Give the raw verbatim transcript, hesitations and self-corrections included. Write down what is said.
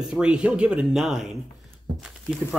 Three. He'll give it a nine. You could probably.